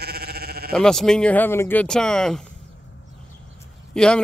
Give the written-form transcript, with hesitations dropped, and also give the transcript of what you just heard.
That must mean you're having a good time. You having